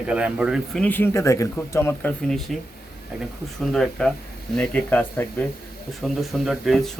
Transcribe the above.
Colour embroidery ফিনিশিংটা দেখেন, খুব চমৎকার ফিনিশিং, একদম খুব সুন্দর একটা নেকে কাজ থাকবে। তো সুন্দর সুন্দর ড্রেস।